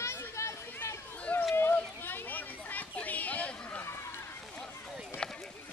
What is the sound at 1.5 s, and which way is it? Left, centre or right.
Children playing, left.